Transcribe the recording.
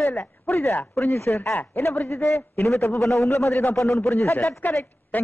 இல்ல. புரியுதா? புரிஞ்சுது சார். என்ன புரிஞ்சுது? இனிமே தப்பு பண்ணா உங்களை மாதிரி தான் பண்ணணும்னு புரிஞ்சுது sir. That's correct.